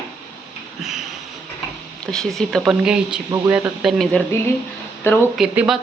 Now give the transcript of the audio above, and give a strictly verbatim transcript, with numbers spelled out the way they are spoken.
तशीच इथं पण घ्यायची. बघूया आता, त्यांनी जर दिली तर ओके. ते.